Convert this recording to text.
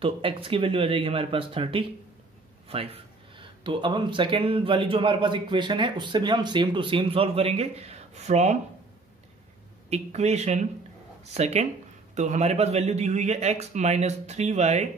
तो x की value आ जाएगी हमारे पास 35। तो अब हम सेकेंड वाली जो हमारे पास इक्वेशन है उससे भी हम same to same solve करेंगे। From equation second, तो हमारे पास वैल्यू दी हुई है x minus 3y।